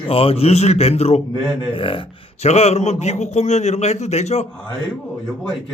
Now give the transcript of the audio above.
윤실 밴드로. 네네. 예. 제가 그러면 미국 공연 이런 거 해도 되죠? 아이고, 여부가 있겠.